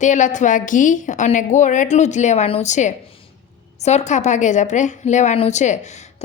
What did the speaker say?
તેલ અથવા ઘી અને ગોળ એટલું જ લેવાનું છે. સરખા ભાગે જ આપણે લેવાનું છે.